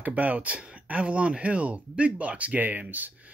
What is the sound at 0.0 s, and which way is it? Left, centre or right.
Speech, right.